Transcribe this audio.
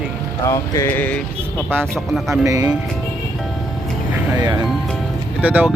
Okay, papasok na kami. Ayan. Ito daw.